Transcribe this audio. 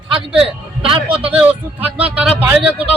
থাকবে, তারপর তাদের ওষুধ থাকবে না, তারা বাইরে কোথাও।